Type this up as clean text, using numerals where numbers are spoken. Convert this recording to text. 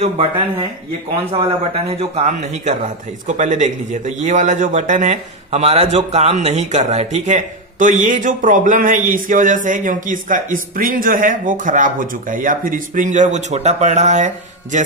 जो बटन है ये कौन सा वाला बटन है जो काम नहीं कर रहा था, इसको पहले देख लीजिए। तो ये वाला जो बटन है हमारा जो काम नहीं कर रहा है, ठीक है। तो ये जो प्रॉब्लम है ये इसकी वजह से है क्योंकि इसका स्प्रिंग जो है वो खराब हो चुका है, या फिर स्प्रिंग जो है वो छोटा पड़ रहा है। जैसे।